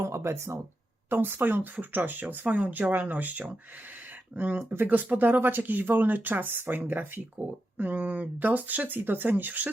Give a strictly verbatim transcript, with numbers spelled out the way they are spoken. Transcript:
Obecną, tą swoją twórczością, swoją działalnością, wygospodarować jakiś wolny czas w swoim grafiku, dostrzec i docenić wszystko,